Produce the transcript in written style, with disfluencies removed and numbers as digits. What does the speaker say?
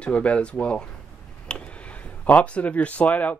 To a bed as well. Opposite of your slide out